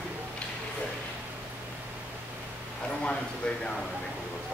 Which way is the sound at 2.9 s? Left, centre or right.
Centre.